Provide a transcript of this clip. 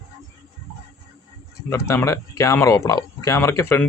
അടുത്ത് നമ്മുടെ camera open ആവും. ക്യാമറയ്ക്ക് ഫ്രണ്ട്.